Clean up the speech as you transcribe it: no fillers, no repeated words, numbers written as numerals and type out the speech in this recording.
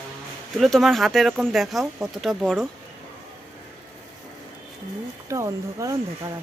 তুলো তোমার হাতে এরকম দেখাও কতটা বড়। মুখটা অন্ধকার অন্ধকার।